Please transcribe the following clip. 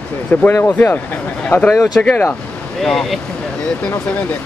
¿Se puede negociar? ¿Ha traído chequera? No, este no se vende.